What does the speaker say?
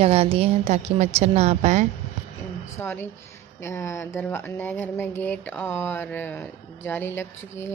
लगा दिए हैं ताकि मच्छर ना आ पाए। सॉरी, नए घर में गेट और जाली लग चुकी है।